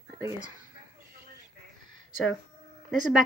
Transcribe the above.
Like this. So this is back.